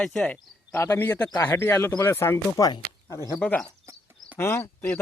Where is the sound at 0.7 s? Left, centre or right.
Left.